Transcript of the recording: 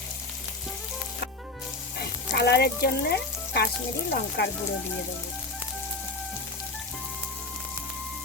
কালারের জন্য কাশ্মীরি লঙ্কার গুঁড়ো দিয়ে দেবো।